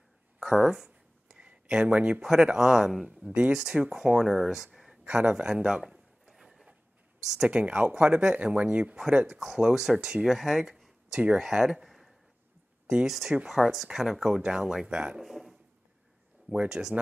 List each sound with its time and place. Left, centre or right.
0.4 s a sound: centre
1.4 s speech: centre
2.2 s speech: centre
5.0 s speech: right
5.5 s a sound: centre
7.4 s speech: right
9.6 s speech: centre
15.1 s a sound: centre
16.4 s speech: centre